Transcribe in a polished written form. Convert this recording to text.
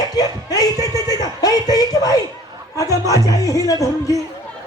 एक, एक. ए, इथे, इथे, इथे, इथे. ए, इथे, इथे बाई. अगं माझी आई, हिला धरून घे.